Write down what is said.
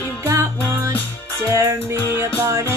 You've got one, tearing me apart.